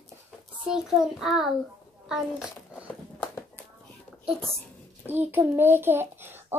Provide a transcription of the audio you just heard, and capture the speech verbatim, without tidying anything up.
Sequin owl, and it's you can make it.